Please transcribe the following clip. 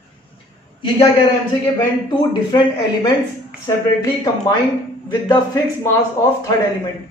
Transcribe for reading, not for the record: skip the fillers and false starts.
ये क्या कह रहा है हमसे कि when two different elements separately combined with the fixed mass of third element.